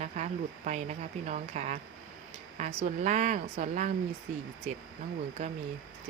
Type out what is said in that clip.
นะคะ หลุดไปนะคะพี่น้องค่ะ ส่วนล่างมี 4 7 น้องเหวิงก็มี